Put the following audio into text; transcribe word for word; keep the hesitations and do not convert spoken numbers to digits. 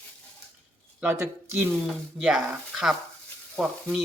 เราจะกินยาขับพวกนิ่